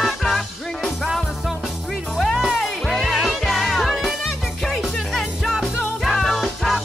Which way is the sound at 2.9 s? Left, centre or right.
Centre.